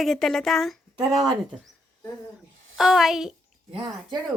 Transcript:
घेतलं आता. तर रवाने तर. ओ आई. ह्या चेडू.